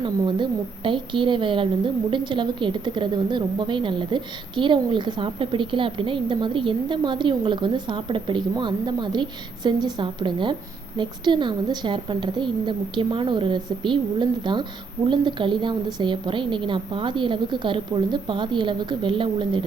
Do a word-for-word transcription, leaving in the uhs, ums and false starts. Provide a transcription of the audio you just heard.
நம்ம வந்து முட்டை, கீரை வகைகள் வந்து முடிஞ்ச அளவுக்கு எடுத்துக்கிறது வந்து ரொம்பவே நல்லது. கீரை உங்களுக்கு சாப்பிட பிடிக்கல அப்படின்னா இந்த மாதிரி எந்த மாதிரி உங்களுக்கு வந்து சாப்பிட பிடிக்குமோ அந்த மாதிரி செஞ்சு சாப்பிடுங்க. நெக்ஸ்ட்டு நான் வந்து ஷேர் பண்ணுறது இந்த முக்கியமான ஒரு ரெசிபி உளுந்து தான். உளுந்து களி தான் வந்து செய்ய போகிறேன். இன்றைக்கி நான் பாதி அளவுக்கு கருப்பு உளுந்து, பாதி அளவுக்கு வெள்ளை உளுந்து.